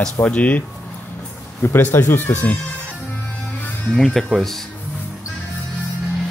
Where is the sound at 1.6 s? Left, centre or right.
Left.